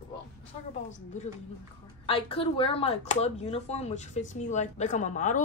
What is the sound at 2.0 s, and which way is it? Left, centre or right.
Speech, centre.